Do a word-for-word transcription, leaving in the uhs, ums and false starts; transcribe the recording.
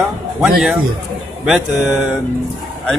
One year. Year. But um, I.